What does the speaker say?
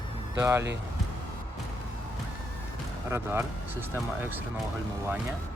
Далі радар, система екстреного гальмування.